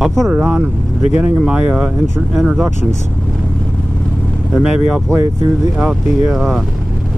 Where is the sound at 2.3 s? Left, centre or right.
Centre.